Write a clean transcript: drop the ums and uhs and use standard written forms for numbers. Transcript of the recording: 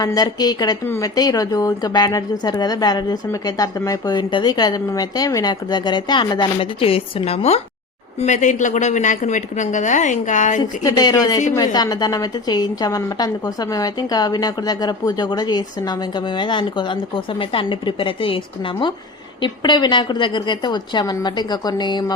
అందరికీ ఇక్కడైతే మేమైతే ఈరోజు ఇంకా బ్యానర్ చూసారు కదా, బ్యానర్ చూస్తే మీకైతే అర్థమైపోయి ఉంటుంది. ఇక్కడైతే మేమైతే వినాయకుడి దగ్గర అయితే అన్నదానం అయితే చేస్తున్నాము. మేమైతే ఇంట్లో కూడా వినాయకుని పెట్టుకున్నాం కదా, ఇంకా సిక్స్త్ డే రోజు అయితే మేమైతే అన్నదానం అయితే చేయించామన్నమాట. అందుకోసం మేమైతే ఇంకా వినాయకుడి దగ్గర పూజ కూడా చేస్తున్నాము. ఇంకా మేమైతే అందుకోసం అయితే అన్ని ప్రిపేర్ అయితే చేసుకున్నాము. ఇప్పుడే వినాయకుడి దగ్గరికి అయితే వచ్చామన్నమాట. ఇంకా కొన్ని మా